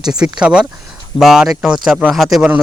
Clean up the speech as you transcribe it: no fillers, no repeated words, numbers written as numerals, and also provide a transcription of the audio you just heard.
Fit খাবার বা আরেকটা হচ্ছে আপনার হাতে বানানো।